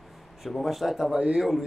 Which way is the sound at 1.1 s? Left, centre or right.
Right.